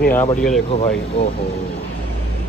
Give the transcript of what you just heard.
यहाँ बढ़िया देखो भाई, ओहो।